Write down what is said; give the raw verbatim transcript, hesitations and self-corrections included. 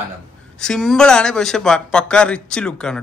Simple ആണ്, പക്ഷെ പ- പക്ക റിച്ച് ലുക്കാണ്.